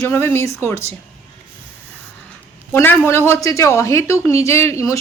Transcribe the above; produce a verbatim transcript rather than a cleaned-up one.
ভীষণভাবে মিস করছে। ওনার মনে হচ্ছে যে অহেতুক নিজের ইমোশন।